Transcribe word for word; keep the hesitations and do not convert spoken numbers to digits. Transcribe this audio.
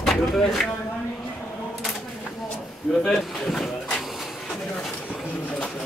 U F S. U F S.